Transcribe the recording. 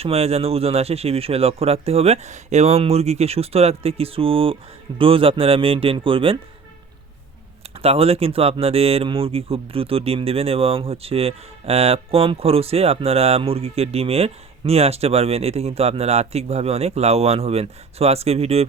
সময়ে যেন ওজন আসে সে বিষয়ে লক্ষ্য রাখতে হবে এবং মুরগিকে সুস্থ রাখতে কিছু ডোজ আপনারা মেনটেন করবেন, তাহলে কিন্তু আপনাদের মুরগি খুব দ্রুত ডিম দেবেন এবং হচ্ছে কম খরচে আপনারা মুরগিকে ডিমের নিয়ে আসতে পারবেন। এতে কিন্তু আপনারা আর্থিকভাবে অনেক লাভবান হবেন। সো আজকে ভিডিও।